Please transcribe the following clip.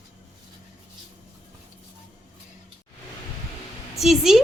Cheesy.